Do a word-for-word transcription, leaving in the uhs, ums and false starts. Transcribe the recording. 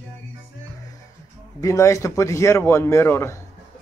Be nice to put here one mirror.